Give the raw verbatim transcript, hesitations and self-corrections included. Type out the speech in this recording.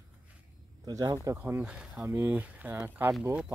তো যাই হোক, এখন আমি কাটবো।